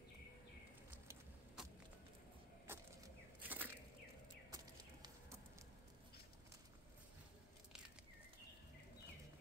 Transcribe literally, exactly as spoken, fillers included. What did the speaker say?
(no speech)